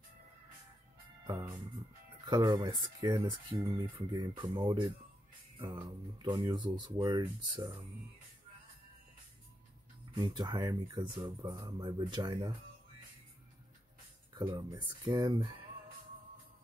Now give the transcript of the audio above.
The color of my skin is keeping me from getting promoted. Don't use those words. You need to hire me because of my vagina, color of my skin.